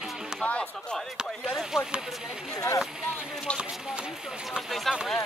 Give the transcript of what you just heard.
I didn't quite give it an Space out for you.